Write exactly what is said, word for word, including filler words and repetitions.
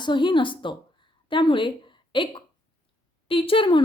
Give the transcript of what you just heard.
असंही नसतं. त्यामुळे एक टीचर म्हणून.